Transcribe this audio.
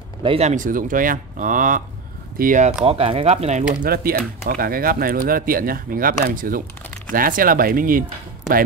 Lấy ra mình sử dụng cho em. Đó. Thì có cả cái gắp như này luôn, rất là tiện. Có cả cái gắp này luôn, rất là tiện nhá. Mình gắp ra mình sử dụng. Giá sẽ là 70.000.